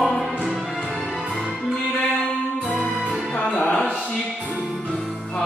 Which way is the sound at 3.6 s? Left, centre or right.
Left.